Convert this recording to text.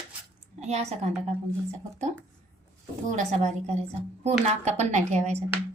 हे असा कांदा कापून घ्यायचा, फक्त थोडासा बारीक करायचा, पूर्ण अक्का पण नाही ठेवायचा त्याला.